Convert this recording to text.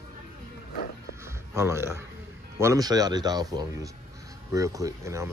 Hold on, y'all. Well, let me show y'all this dog food I'm using real quick, and I'm